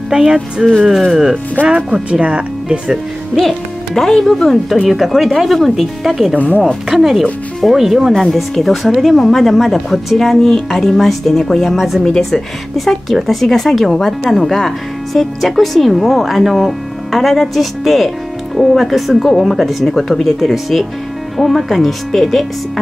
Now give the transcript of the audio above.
たやつがこちらです。で、大部分というか、これ大部分って言ったけども、かなり多い量なんですけど、それでもまだまだこちらにありましてね、これ山積みです。で、さっき私が作業終わったのが、接着芯を荒立ちして、大枠すごい大まかですね、これ飛び出てるし、大まかにして、で、